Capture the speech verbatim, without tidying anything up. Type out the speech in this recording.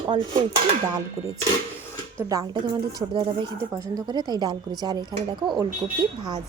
অল্প একটু ডাল করেছি। তো ডালটা তোমাদের ছোটো দাদাভাই খেতে পছন্দ করে, তাই ডাল করেছি। আর এখানে দেখো ওলকপি ভাজা।